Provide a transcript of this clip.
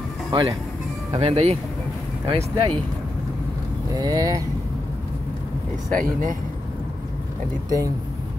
Olha, tá vendo aí? Então é isso daí. É isso aí, né? Ali tem.